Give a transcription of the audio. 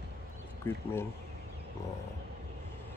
Equipment na.